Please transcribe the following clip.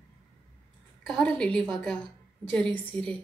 ಕಾರಲ್ಲಿ ಇಳಿಯುವಾಗ ಜರಿ ಸೀರೆ.